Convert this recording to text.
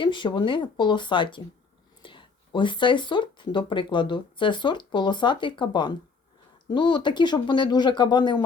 Тим, що вони полосаті. Ось цей сорт, до прикладу, це сорт полосатий кабан. Ну, такі, щоб вони дуже кабани у